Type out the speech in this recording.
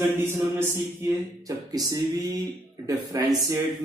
Condition हमने सीखी है जब किसी भी डिफरेंशिएट।